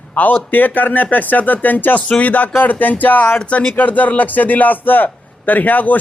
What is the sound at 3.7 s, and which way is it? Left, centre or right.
Speech, left.